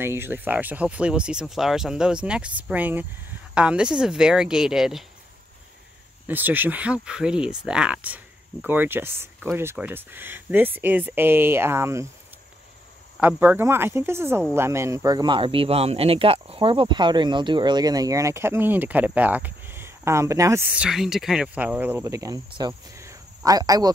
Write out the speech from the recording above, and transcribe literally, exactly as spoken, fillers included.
They usually flower. So hopefully we'll see some flowers on those next spring. Um, this is a variegated nasturtium. How pretty is that? Gorgeous, gorgeous, gorgeous. This is a, um, a bergamot. I think this is a lemon bergamot or bee balm, and it got horrible powdery mildew earlier in the year, and I kept meaning to cut it back. Um, but now it's starting to kind of flower a little bit again. So I, I will